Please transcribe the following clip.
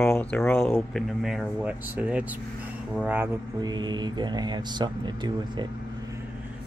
They're all open no matter what, so that's probably gonna have something to do with it.